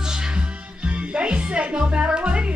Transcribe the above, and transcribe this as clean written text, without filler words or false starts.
Basic, no matter what I do.